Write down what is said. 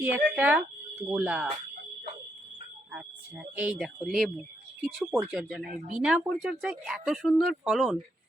একটা গোলাপ। আচ্ছা, এই দেখো লেবু, কিছু পরিচর্যা নাই, বিনা পরিচর্যায় এত সুন্দর ফলন।